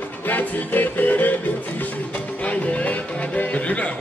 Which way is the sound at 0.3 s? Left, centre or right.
Left.